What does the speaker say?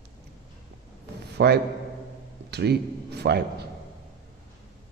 535.